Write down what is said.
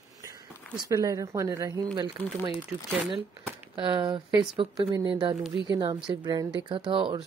बिस्मिल्लाहिर्रहमानिर्रहीम, welcome to my YouTube channel. Facebook पे मैंने दानूरी के नाम से एक ब्रांड देखा था और।